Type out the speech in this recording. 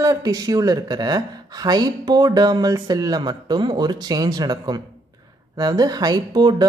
டிஷ்யூவில் இருக்கிற ஹைப்போடெர்மல் செல்லில் மட்டும் ஒரு சேஞ்ச் நடக்கும். அதாவது.